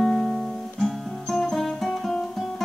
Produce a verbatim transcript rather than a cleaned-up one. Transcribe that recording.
(no speech)